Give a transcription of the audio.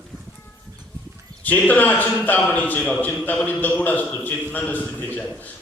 चेतना चिंतामणीचे गाव. चिंतामणी दगड असतो, चेतना नसते त्याच्यात.